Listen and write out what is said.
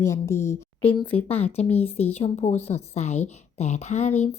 วียนดี ริมฝีปากจะมีสีชมพูสดใส แต่ถ้าริม